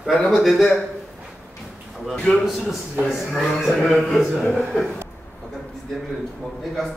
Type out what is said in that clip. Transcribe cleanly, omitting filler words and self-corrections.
Ben ama dede. Görürsünüz siz ya. Sizin aranıza göre yani. Fakat biz Demirel'in kim olduğunu ne gazete.